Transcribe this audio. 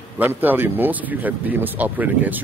Let me tell you, most of you have demons operating against you.